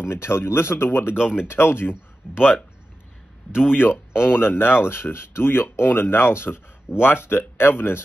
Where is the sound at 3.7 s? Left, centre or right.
Left.